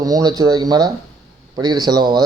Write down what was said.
3 லட்ச ரூபாய்க்கு மேலே படிக்கட்டு செலவாகும்.